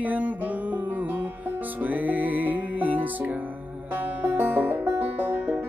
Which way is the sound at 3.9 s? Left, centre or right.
Right.